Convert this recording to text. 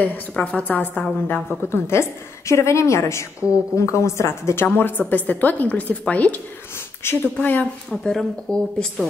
Suprafața asta unde am făcut un test și revenim iarăși cu încă un strat. Deci amorță peste tot, inclusiv pe aici, și după aia operăm cu pistolul.